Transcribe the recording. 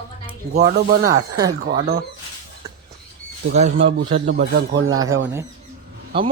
ગોડો બના ગોડો. તો ગાઈસ, મારા બુશર્ટને બટન ખોલ નાખે મને.